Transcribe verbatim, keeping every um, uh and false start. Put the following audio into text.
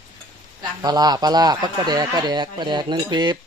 ปลาร้าปลาร้าปลาแดกปลาแดกปลาแดกหนึ่งปีบ